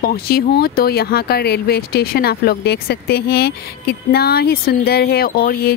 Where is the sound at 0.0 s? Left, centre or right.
Left.